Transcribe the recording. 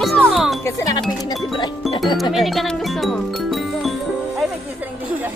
Gusto mo? Kasi nakapili na si Brian. Pumili ka ng gusto mo. Ay, may G-string din siya.